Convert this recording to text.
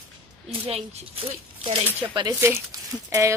E, gente, ui, peraí, deixa eu aparecer. Eu